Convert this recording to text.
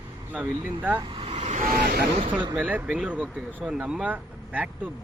ನಾವು ಇಲ್ಲಿಂದ ಧರ್ಮಸ್ಥಳದ ಮೇಲೆ ಬೆಂಗಳೂರಿಗೆ ಹೋಗ್ತೀವಿ. ಸೊ ನಮ್ಮ ಬ್ಯಾಕ್ ಟು.